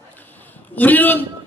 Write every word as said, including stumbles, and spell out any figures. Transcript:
우리는.